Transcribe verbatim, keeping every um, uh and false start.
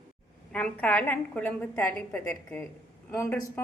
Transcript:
நாம் காளான் குழம்பு தாளிப்பதற்கு மூன்று ஸ்பூன்.